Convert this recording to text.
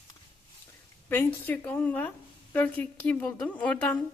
Ben 2 kök 10 ile 4 kök 2'yi buldum. Oradan.